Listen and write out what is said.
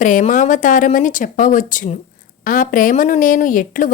ప్రేమావతారమని చెప్పవచ్చును. ఆ ప్రేమను నేను ఎట్లు